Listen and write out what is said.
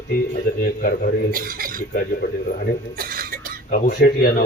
आदरणीय कारभारी भिकाजी पाटील रहाणे, काबूशेठ या.